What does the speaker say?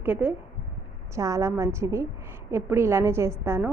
అయితే చాలా మంచిది. ఎప్పుడు ఇలానే చేస్తాను.